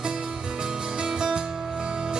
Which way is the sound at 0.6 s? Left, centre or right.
Right.